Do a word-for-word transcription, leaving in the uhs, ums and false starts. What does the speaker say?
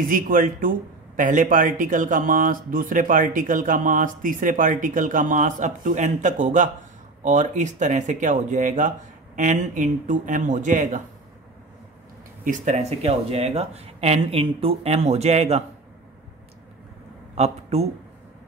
Is equal to पहले particle का मास, दूसरे पार्टिकल का मास, तीसरे पार्टिकल का mass up to N तक होगा। और इस तरह से क्या हो जाएगा, N into M हो जाएगा। इस तरह से क्या हो जाएगा, N into M हो जाएगा अप टू।